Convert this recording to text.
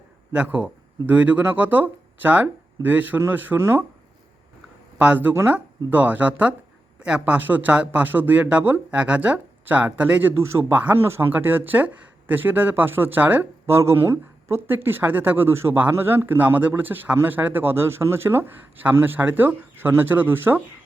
দেখো, 2 দুগুণা কত? 4, 2 0 0, 5 দুগুণা 10, অর্থাৎ 504, 502-এর ডাবল 1004। তাহলে এই যে 252 সংখ্যাটি হচ্ছে 63,504-এর বর্গমূল। প্রত্যেকটি সারিতে থাকবে 252 জন, কিন্তু আমাদের বলেছে সামনের সারিতে কতজন সৈন্য ছিল? সামনের সারিতেও সৈন্য ছিল 200।